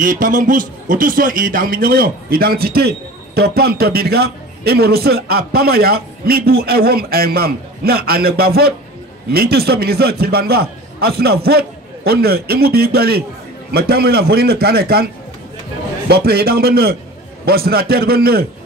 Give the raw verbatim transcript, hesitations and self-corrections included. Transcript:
I pamambus otu so idang minyonyo identité to pam to bidga e morose a pamaya mi bu e wom e mam na anegba vote mi te so ministre Tilbanva asuna vote on imu bi gbele matamu na vote ne kan kan bo président bene bo sénateur bene.